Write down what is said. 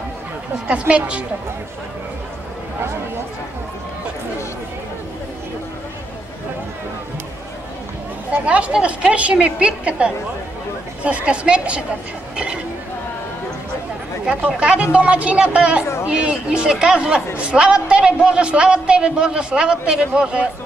С късметчето. Сега ще разкършиме питката с късметчетата. Като кади домакинята и се казва: слава Тебе, Боже, слава Тебе, Боже, слава Тебе, Боже.